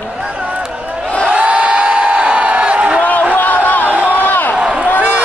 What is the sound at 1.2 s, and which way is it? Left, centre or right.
Crowd, right.